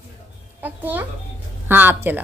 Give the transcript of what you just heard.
हाँ आप चलाओ।